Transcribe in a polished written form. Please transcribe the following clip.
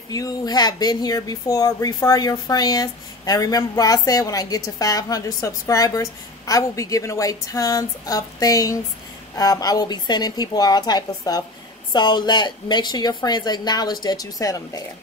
If you have been here before, refer your friends. And remember what I said, when I get to 500 subscribers, I will be giving away tons of things. I will be sending people all type of stuff. So make sure your friends acknowledge that you sent them there.